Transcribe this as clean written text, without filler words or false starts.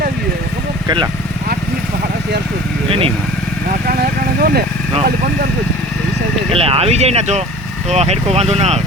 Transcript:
કેટલા? 8 મિનિટમાં 450 ગયો. એની માં. અટાણે અટાણે જો ને ખાલી 1500 જ ગયું છે. વિચાર કર. એટલે આવી જાય ને તો હેરકો વાંધો ના આવે.